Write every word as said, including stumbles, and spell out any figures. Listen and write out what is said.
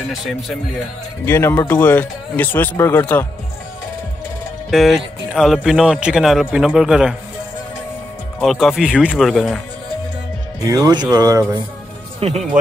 मैंने same same लिया है। ये नंबर टू है, ये स्विस बर्गर था। ये हालापेनो चिकन हालापेनो बर्गर है और काफ़ी ह्यूज बर्गर है, ह्यूज बर्गर है भाई।